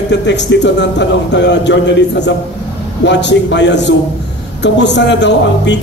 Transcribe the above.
Text dito ng tanong taga journalist na sa watching via Zoom. Kamusta na daw ang